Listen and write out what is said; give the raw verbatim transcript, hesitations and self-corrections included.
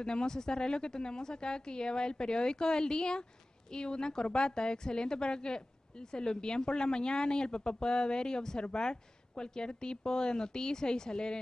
Tenemos este arreglo que tenemos acá que lleva el periódico del día y una corbata, excelente para que se lo envíen por la mañana y el papá pueda ver y observar cualquier tipo de noticia y salir.